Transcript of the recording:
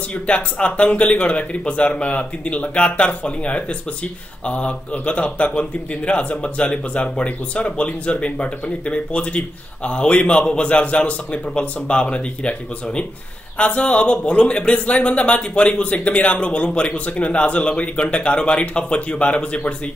यो tax आतङ्कले गर्दाखेरि बजारमा 3 दिन लगातार फलिङ आयो। त्यसपछि गत हप्ताको अन्तिम दिन र आज मजाले बजार बढेको छ र बोलिन्जर ब्यान्डबाट पनि एकदमै पोजिटिभ वेमा अब बजार जान सक्ने प्रबल सम्भावना देखिराखेको छ भने आज अब भोल्युम एभरेज लाइनभन्दा माथि परेको छ, एकदमै राम्रो भोल्युम परेको छ, किनभने आज लगभग 1 घन्टा कारोबारी ठप्प थियो 12 बजेपछि।